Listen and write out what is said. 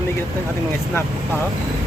May ng ating mga snack.